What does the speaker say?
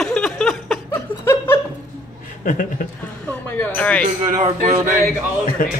Oh my god. All right. Good hard-boiled egg. There's egg all over me.